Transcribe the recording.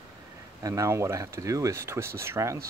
And now what I have to do is twist the strands.